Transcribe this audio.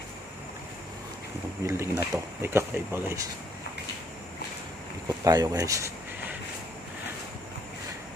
Yung building na to ay kakaiba, guys. Ikot tayo, guys.